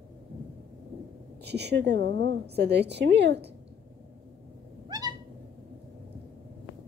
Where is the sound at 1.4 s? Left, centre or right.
Right.